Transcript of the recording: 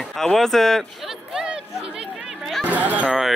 How was it? It was good. She did great, right? All right.